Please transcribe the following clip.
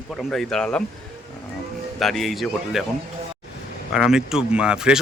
পর আমরা এই দাঁড়ালাম, দাঁড়িয়ে এই যে হোটেলে এখন। আর আমি একটু ফ্রেশ।